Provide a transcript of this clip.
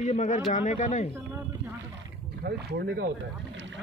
ये मगर जाने का नहीं, खाली छोड़ने का होता है।